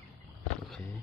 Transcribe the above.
OK។